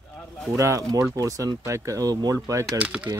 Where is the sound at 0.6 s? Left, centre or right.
Right.